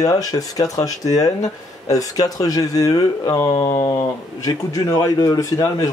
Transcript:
F4HTN, F4GVE. J'écoute d'une oreille le final, mais je